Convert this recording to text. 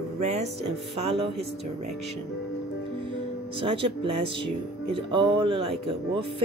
Rest and follow His direction. So I just bless you. It's all like a warfare.